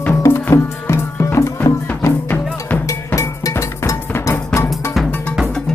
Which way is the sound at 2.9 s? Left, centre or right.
Left.